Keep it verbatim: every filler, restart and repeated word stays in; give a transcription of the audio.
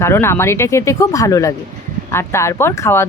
কারণ আমার এটা খেতে খুব ভালো লাগে। আর তারপর খাওয়া।